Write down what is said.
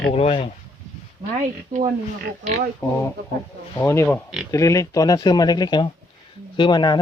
600นี่ ไม่ตัวหนึ่ง600 อ๋อ คู่ก็1,200 อ๋อนี่ป่ะจะเล็กๆตอนนั้นซื้อมาเล็กๆเนาะ ซื้อมานาน